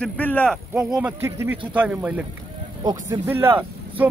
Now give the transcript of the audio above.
Billah, one woman kicked me two times in my leg. اقسم بالله. So.